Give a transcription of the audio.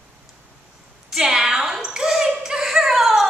Down. Good girl.